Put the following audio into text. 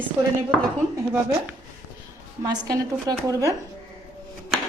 করে নেব। দেখুন এভাবে মাঝখানে টুকরা করবেন।